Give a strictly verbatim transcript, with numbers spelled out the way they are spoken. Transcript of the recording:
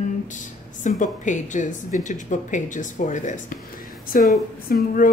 some book pages, vintage book pages for this. So some